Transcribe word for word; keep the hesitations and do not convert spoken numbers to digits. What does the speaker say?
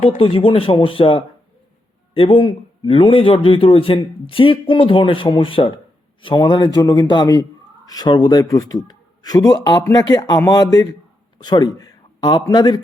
দাম্পত্য জীবনের সমস্যা এবং লোনে জর্জরিত রয়েছেন, যে কোনো ধরনের সমস্যার সমাধানের জন্য কিন্তু আমি সর্বদাই প্রস্তুত। শুধু আপনাকে আমাদের সরি আপনাদের।